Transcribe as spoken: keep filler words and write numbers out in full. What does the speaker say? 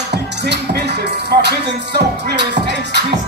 Team vision, my vision so clear it's H D.